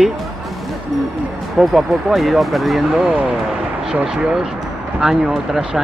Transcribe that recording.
Y poco a poco ha ido perdiendo socios año tras año.